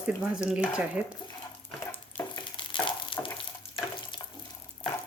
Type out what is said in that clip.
भाजून घ्यायचे आहेत.